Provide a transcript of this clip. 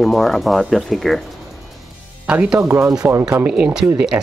More about the figure. Agito ground form coming into the